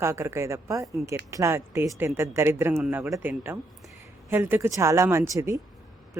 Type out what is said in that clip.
కాకరకాయ తప్ప ఇంకెట్లా టేస్ట్ ఎంత దరిద్రంగా ఉన్నా కూడా తింటాం. హెల్త్కు చాలా మంచిది.